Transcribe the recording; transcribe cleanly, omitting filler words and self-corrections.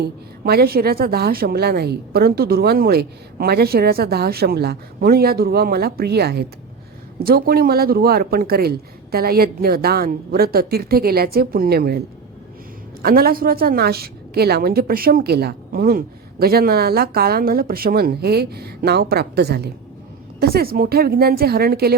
माझ्या शरीराचा दाह शमला नाही, परंतु दुर्वांमुळे माझ्या शरीराचा दाह शमला, म्हणून या दुर्वा मला प्रिय आहेत. जो कोणी मला दुर्वा अर्पण करेल त्याला यज्ञ, दान, व्रत, तीर्थ केल्याचे पुण्य मिळेल. अनलासुराचा नाश केला म्हणजे प्रशम केला, म्हणून गजाननाला कालानल प्रशमन हे नाव प्राप्त झाले. तसेच मोठ्या विघ्नांचे हरण केले.